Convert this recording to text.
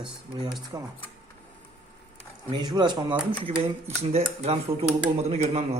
Burayı açtık ama. Mecbur açmam lazım çünkü benim içinde REM slotu olup olmadığını görmem lazım.